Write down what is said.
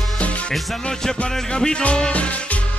Esta noche para el Gabino.